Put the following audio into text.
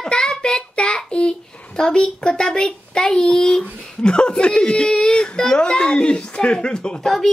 食べたい。とびっこ食べたい。なんでいいしてるの？とび。